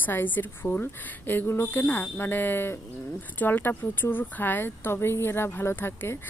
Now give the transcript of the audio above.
সাইজের ফুল। এগুলোকে না মানে জলটা প্রচুর খায়, তবেই এরা ভালো থাকে।